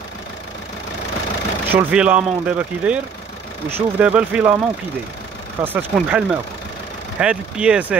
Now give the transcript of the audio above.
شوف ال filament دابا كي داير، وشوف دابا ال filament كي داير، خاصها تكون بحال ما هو. هاد البياسه.